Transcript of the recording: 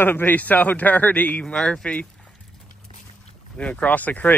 Gonna be so dirty, Murphy. We're gonna cross the creek.